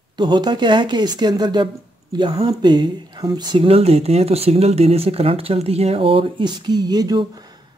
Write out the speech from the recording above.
तो होता क्या है कि इसके अंदर जब यहाँ पे हम सिग्नल देते हैं तो सिग्नल देने से करंट चलती है और इसकी ये जो